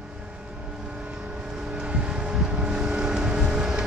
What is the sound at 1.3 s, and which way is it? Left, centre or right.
Vehicle, centre.